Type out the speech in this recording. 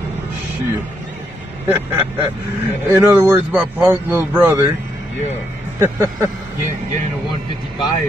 Shit. In other words, my punk little brother. Yeah. Getting a 155.